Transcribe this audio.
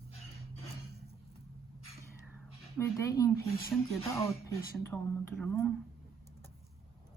Ve de inpatient ya da outpatient olma durumu.